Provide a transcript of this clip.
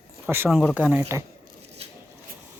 ഭക്ഷണം കൊടുക്കാനായിട്ട്.